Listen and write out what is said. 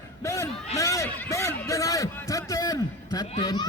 เดินแล้วเดินยังไงชัดเจนชัดเจน